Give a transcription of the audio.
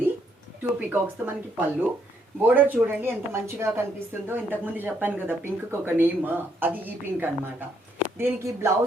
Two peacocks తో మనకి పళ్ళు. బోర్డర్ చూడండి ఎంత మంచిగా కనిపిస్తుందో. ఇంతకుముందు చెప్పాను కదా పింక్ ఒక నేమ్, అది ఈ పింక్ అన్నమాట. దీనికి బ్లౌజ్.